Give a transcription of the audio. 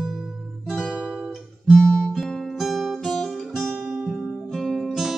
(no speech)